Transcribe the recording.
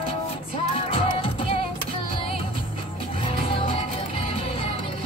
Top of gasoline.